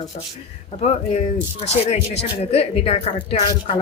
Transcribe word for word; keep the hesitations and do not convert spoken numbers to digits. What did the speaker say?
കേട്ടോ. അപ്പോൾ ക്രഷ് ചെയ്ത് കഴിഞ്ഞ ശേഷം നിങ്ങൾക്ക് ഇതിന്റെ കറക്റ്റ് ആ ഒരു കളർ.